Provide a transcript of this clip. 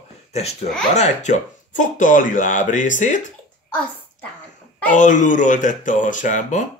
Testőr barátja, fogta Ali lábrészét, Aztán alulról tette a hasába.